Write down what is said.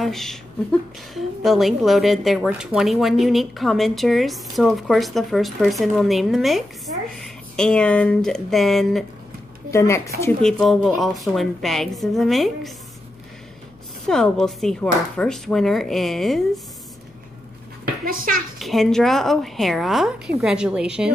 The link loaded. There were 21 unique commenters. So, of course, the first person will name the mix. And then the next two people will also win bags of the mix. So, we'll see who our first winner is. Kendra O'Hara. Congratulations.